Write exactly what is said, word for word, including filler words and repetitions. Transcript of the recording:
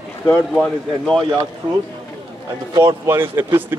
Third one is ennoia, truth. And the fourth one is episteme.